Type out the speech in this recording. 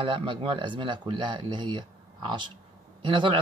على مجموع الأزمنة كلها اللي هي 10. هنا طلعت.